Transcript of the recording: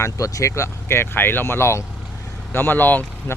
ตรวจเช็คแล้วแก้ไขเรามาลอง นะ